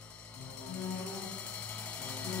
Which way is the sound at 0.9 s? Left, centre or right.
Left.